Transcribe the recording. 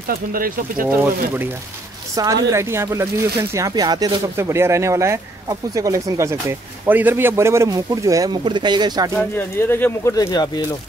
सुंदर 175 बहुत ही बढ़िया सारी वैरायटी यहाँ पे लगी हुई है फ्रेंड्स। यहाँ पे आते हैं तो सबसे बढ़िया रहने वाला है, आप खुद से कलेक्शन कर सकते हैं। और इधर भी आप बड़े बड़े मुकुट जो है, मुकुट दिखाइएगा स्टार्टिंग। हाँ जी, हाँ जी, ये देखिए मुकुट देखिए आप, ये लो।